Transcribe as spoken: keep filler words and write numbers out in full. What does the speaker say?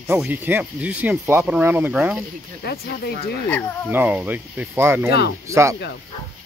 No, he can't. Did you see him flopping around on the ground? That's how they do. No, they, they fly normally. Don't. Stop. Let him go.